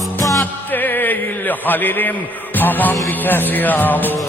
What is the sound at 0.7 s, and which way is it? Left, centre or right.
Music, left.